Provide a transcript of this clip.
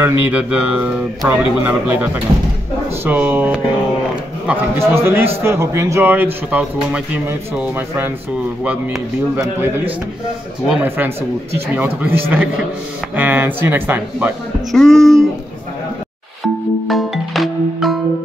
Needed, probably will never play that again. So, nothing. This was the list. Hope you enjoyed. Shout out to all my teammates, all my friends who helped me build and play the list, to all my friends who teach me how to play this deck, and see you next time. Bye.